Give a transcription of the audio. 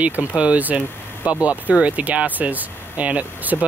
Decompose and bubble up through it, the gases, and it